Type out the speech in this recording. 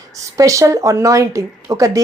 Special anointing, ఒక.